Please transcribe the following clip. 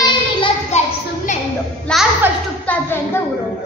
ಇಲ್ಲ, ಸುಮ್ಮನೆ ಇದು ಲಾಸ್ಟ್ ಫಸ್ಟ್ ಹೋಗ್ತಾ ಅಂತ ಊರು.